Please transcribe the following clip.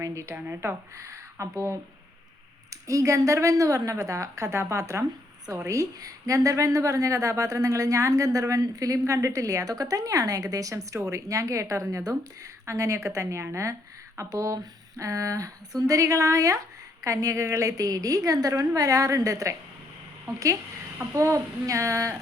വേണ്ടിയിട്ടാണ് കേട്ടോ. അപ്പോൾ ഈ ഗന്ധർവൻ എന്ന് പറഞ്ഞ കഥാപാത്രം, സോറി, ഗന്ധർവൻ എന്ന് പറഞ്ഞ കഥാപാത്രം നിങ്ങൾ ഞാൻ ഗന്ധർവൻ ഫിലിം കണ്ടിട്ടില്ലേ? അതൊക്കെ തന്നെയാണ് ഏകദേശം സ്റ്റോറി. ഞാൻ കേട്ടറിഞ്ഞതും അങ്ങനെയൊക്കെ തന്നെയാണ്. അപ്പോൾ സുന്ദരികളായ കന്യകകളെ തേടി ഗന്ധർവൻ വരാറുണ്ട് അത്രേ. ഓക്കെ, അപ്പോൾ